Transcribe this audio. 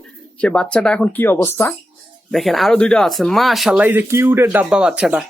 সে বাচ্চাটা এখন কি অবস্থা দেখেন। আরো দুইটা আছে মাশাআল্লাহ, এই যে কিউটের ডাব্বা বাচ্চাটা।